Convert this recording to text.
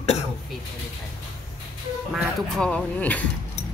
โอ้ปิดอะไรไป มาทุกคน